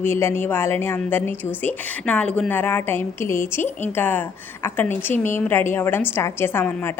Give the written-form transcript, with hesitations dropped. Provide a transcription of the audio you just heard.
వీళ్ళని వాళ్ళని అందరినీ చూసి 4:30 ఆ టైంకి లేచి ఇంకా అక్కడి నుంచి మేము రెడీ అవ్వడం స్టార్ట్ చేసామన్నమాట.